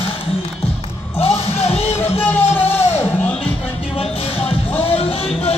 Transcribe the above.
अब नहीं रुकेगा भाई। Only 21K. Only.